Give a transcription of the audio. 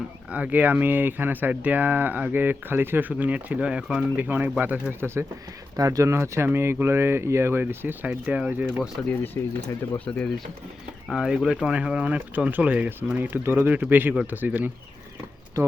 আগে আমি এখানে সাইড দেওয়া আগে খালি ছিল, শুধু নেট ছিল, এখন দেখি অনেক বাতাস আসতেছে, তার জন্য হচ্ছে আমি এইগুলোরে ইয়া করে দিছি, সাইড দিয়ে ওই যে বস্তা দিয়ে দিছি, এই যে সাইড দিয়ে বস্তা দিয়ে দিছি। আর এগুলো একটু অনেক অনেক চঞ্চল হয়ে গেছে, মানে একটু দৌড়াদৌড়ি একটু বেশি করতেছে ইদানিং। তো।